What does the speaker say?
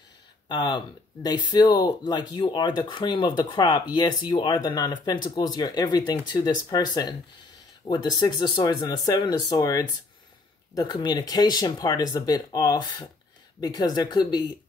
They feel like you are the cream of the crop. Yes, you are the Nine of Pentacles. You're everything to this person. With the Six of Swords and the Seven of Swords, the communication part is a bit off because there could be